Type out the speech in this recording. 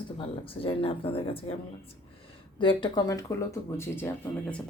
তো ভালো লাগছে, জানি না আপনাদের কাছে কেমন লাগছে। দু একটা কমেন্ট করলেও তো বুঝি যে আপনাদের কাছে।